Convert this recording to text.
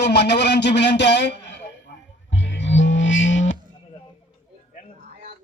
मान्यवरांची विनंती आहे.